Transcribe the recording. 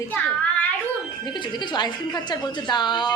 দেখেছো দেখেছো, আইসক্রিম খাচ্ছে আর বলছে দাও।